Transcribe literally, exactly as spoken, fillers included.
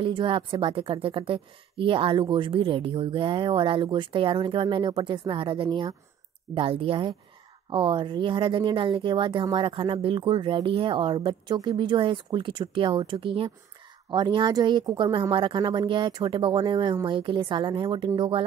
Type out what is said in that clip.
जो है आपसे बातें करते करते ये आलू गोश्त भी रेडी हो गया है। और आलू गोश्त तैयार होने के बाद मैंने ऊपर से इसमें हरा धनिया डाल दिया है। और ये हरा धनिया डालने के बाद हमारा खाना बिल्कुल रेडी है। और बच्चों की भी जो है स्कूल की छुट्टियाँ हो चुकी हैं। और यहाँ जो है ये कुकर में हमारा खाना बन गया है। छोटे भगोने में हुमायूं के लिए सालन है वो टिंडो वाला।